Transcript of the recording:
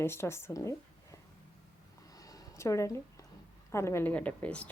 Paste వస్తుంది. చూడండి, అల్లం వెల్లిగడ్డ పేస్ట్.